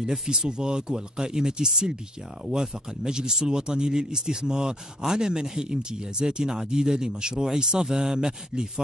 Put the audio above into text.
ملف سوفاك والقائمة السلبية، وافق المجلس الوطني للاستثمار على منح امتيازات عديدة لمشروع صافام.